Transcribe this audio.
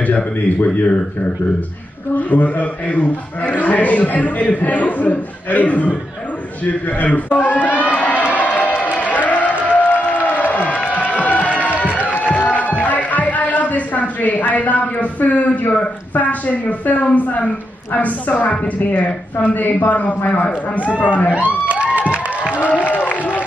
Japanese what your character is. Erufu. Shizuka Erufu. I love this country. I love your food, your fashion, your films. I'm so happy to be here from the bottom of my heart. I'm super honored.